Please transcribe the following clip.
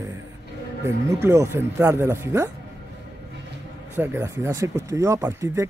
del núcleo central de la ciudad. O sea que la ciudad se construyó a partir de